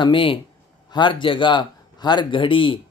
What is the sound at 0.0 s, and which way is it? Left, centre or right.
Speech, centre.